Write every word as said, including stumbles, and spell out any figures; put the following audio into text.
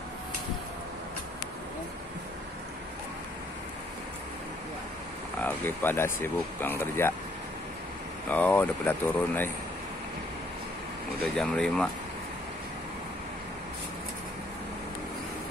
Lagi pada sibuk yang kerja. Oh, udah pada turun nih. Udah jam lima.